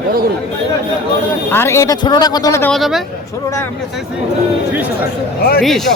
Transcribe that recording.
আর এটা ছোটটা কত হলে দেওয়া যাবে? 20।